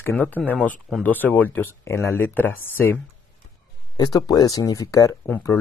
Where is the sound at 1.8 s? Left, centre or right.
Left.